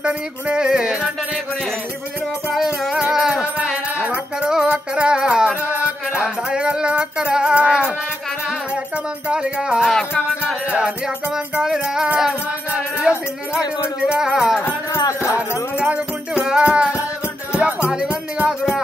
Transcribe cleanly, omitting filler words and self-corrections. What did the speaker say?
నీకునే నీకు తెలివపాయనా అక్కరో అక్కరా దాయగల్ల అక్కరా అక్క మంకాలిగా నీ అక్క మంకాలిరా ఇయ్య చిన్ననాటి మంచిరా నన్ను లాగుకుంటివా ఇయ్య పాలిమంది కాదురా.